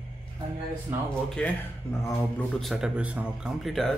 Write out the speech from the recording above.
Hi guys, now okay, now Bluetooth setup is now completed.